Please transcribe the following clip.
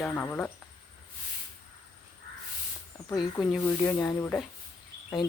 അവൾ. അപ്പോൾ ഈ കുഞ്ഞു വീഡിയോ ഞാനിവിടെ.